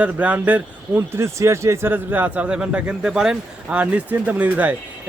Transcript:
ব্র্যান্ডের 2986 এই চার্জার ফ্যানটা কিনতে পারেন আর নিশ্চিন্ত নির্দ্বিধায়।